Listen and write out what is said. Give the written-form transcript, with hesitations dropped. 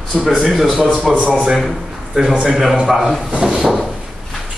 Super simples, eu estou à disposição sempre. Estejam sempre à vontade.